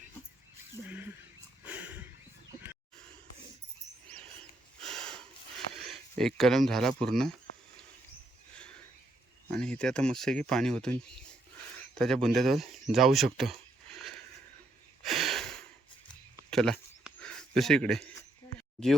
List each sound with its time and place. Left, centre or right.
0.9 s a sound: centre
4.8 s snort: centre
5.7 s speech: centre
9.5 s speech: centre
11.9 s speech: centre
15.0 s a sound: centre